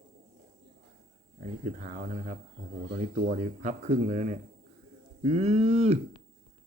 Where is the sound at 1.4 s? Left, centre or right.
Right.